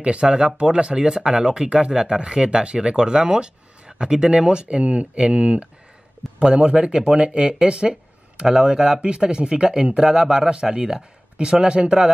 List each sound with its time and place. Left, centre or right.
0.0 s speech: right